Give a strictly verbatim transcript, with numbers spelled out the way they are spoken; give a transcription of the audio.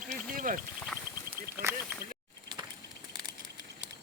कितली बस.